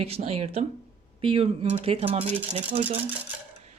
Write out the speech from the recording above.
İçin ayırdım. Bir yumurtayı tamamıyla içine koydum.